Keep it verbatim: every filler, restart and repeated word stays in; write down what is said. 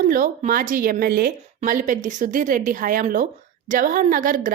గతంలో మాజీ ఎమ్మెల్యే మలిపెద్ది సుధీర్ రెడ్డి హయాంలో జవహర్ నగర్.